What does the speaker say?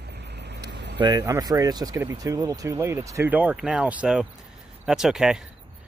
But I'm afraid it's just going to be too little too late. It's too dark now, so that's okay.